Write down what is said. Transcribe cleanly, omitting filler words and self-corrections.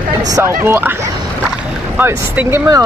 It's salt water. Oh, it's stinging my